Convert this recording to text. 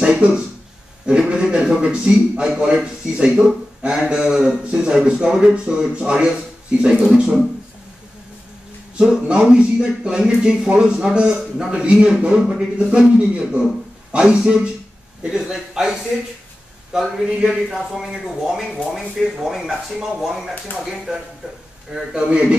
Cycles represent alphabet C. I call it C cycle, and since I have discovered it, so it's Arya's C cycle. Next one. So now we see that climate change follows not a linear curve, but it is a curvilinear curve. Ice age, it is like ice age, curvilinearly transforming into warming, warming phase, warming maxima again terminating.